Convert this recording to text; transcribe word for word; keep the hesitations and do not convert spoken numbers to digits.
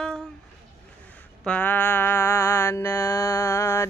Pane.